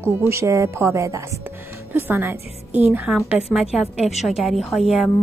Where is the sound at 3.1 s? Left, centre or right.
Centre.